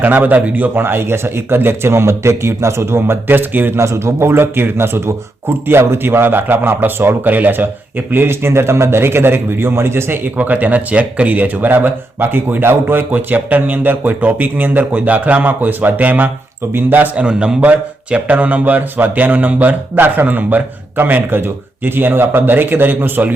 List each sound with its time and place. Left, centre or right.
0.0 s a man's voice: right
3.8 s a man's voice: right